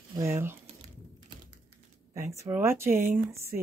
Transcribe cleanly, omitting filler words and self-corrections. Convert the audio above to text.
Well, thanks for watching. See.